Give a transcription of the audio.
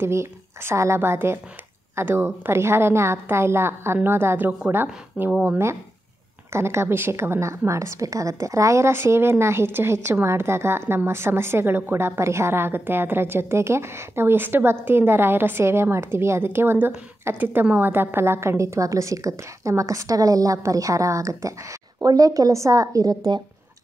ಸಾಲ ಬಾಧೆ ಅದು ಪರಿಹಾರನೇ ಆಗ್ತಾ ಇಲ್ಲ ಅನ್ನೋದಾದರೂ ಕೂಡ ನೀವು ಒಮ್ಮೆ ಕನಕಾಭಿಷೇಕವನ್ನು ಮಾಡಿಸ್ಬೇಕಾಗತ್ತೆ. ರಾಯರ ಸೇವೆಯನ್ನು ಹೆಚ್ಚು ಹೆಚ್ಚು ಮಾಡಿದಾಗ ನಮ್ಮ ಸಮಸ್ಯೆಗಳು ಕೂಡ ಪರಿಹಾರ ಆಗುತ್ತೆ. ಅದರ ಜೊತೆಗೆ ನಾವು ಎಷ್ಟು ಭಕ್ತಿಯಿಂದ ರಾಯರ ಸೇವೆ ಮಾಡ್ತೀವಿ ಅದಕ್ಕೆ ಒಂದು ಅತ್ಯುತ್ತಮವಾದ ಫಲ ಖಂಡಿತವಾಗ್ಲೂ ಸಿಕ್ಕುತ್ತೆ. ನಮ್ಮ ಕಷ್ಟಗಳೆಲ್ಲ ಪರಿಹಾರ ಆಗುತ್ತೆ. ಒಳ್ಳೆಯ ಕೆಲಸ ಇರುತ್ತೆ.